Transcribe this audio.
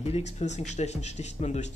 Helix-Piercing stechen, sticht man durch